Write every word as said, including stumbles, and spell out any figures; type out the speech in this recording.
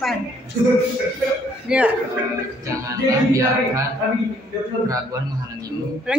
Ya. Janganlah biarkan keraguan menghalangimu.